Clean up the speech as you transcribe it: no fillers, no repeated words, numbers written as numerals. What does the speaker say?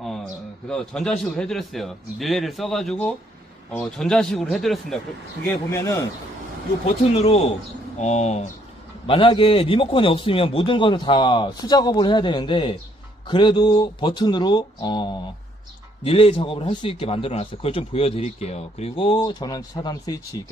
그래서 전자식으로 해드렸어요. 릴레이를 써가지고 전자식으로 해드렸습니다. 그게 보면은 이 버튼으로 만약에 리모컨이 없으면 모든 것을 다 수작업을 해야 되는데, 그래도 버튼으로 릴레이 작업을 할 수 있게 만들어 놨어요. 그걸 좀 보여드릴게요. 그리고 전원 차단 스위치.